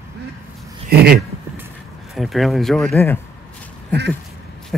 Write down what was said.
They apparently enjoyed them.